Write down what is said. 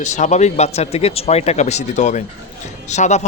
স্বাভাবিক বাচ্চার থেকে 6 টাকা বেশি দিতে হবে। সাদা।